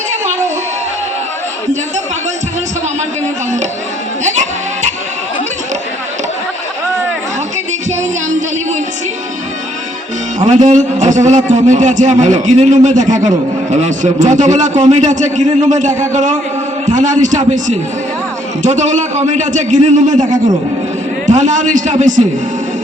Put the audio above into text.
মারো, যত পাগল ছাগল সব আমার প্রেমে পাগল। এই দেখ, দেখ। ওকে দেখি আমি জানজালি বলছি। আমাদের যতগুলো কমিটি আছে আমাদের গ্রিন রুমে দেখা করো। যতগুলো কমিটি আছে গ্রিন রুমে দেখা করো, থানার স্টাফ এসে। যতগুলো কমিটি আছে গ্রিন রুমে দেখা করো, থানার স্টাফ এসে।